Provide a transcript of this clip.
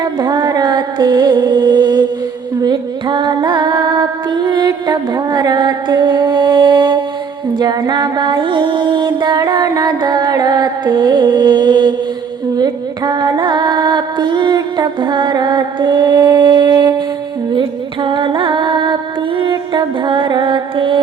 भरते, विठ्ठल पीठ भरते. जनाबाई दळण दळते, विठ्ठल पीठ भरते, विठ्ठल पीठ भरते.